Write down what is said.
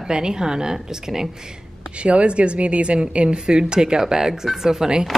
Benihana, just kidding. She always gives me these in food takeout bags. It's so funny.